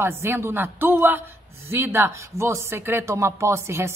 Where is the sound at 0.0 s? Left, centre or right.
Right.